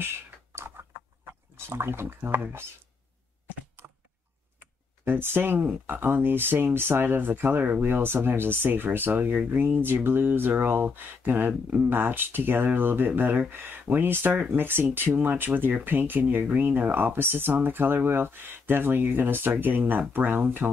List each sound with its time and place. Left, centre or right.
0.6 s typing: right
1.7 s speech: right
5.0 s speech: right